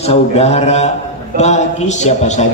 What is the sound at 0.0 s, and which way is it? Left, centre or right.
A man's voice, left.